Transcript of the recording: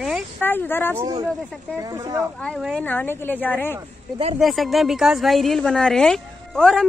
उधर आप सभी लोग देख सकते हैं कुछ लोग आए हुए हैं, नहाने के लिए जा रहे हैं। उधर देख सकते हैं विकास भाई रील बना रहे हैं। और हम।